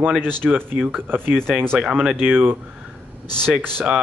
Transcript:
Want to just do a few things. Like I'm gonna do 6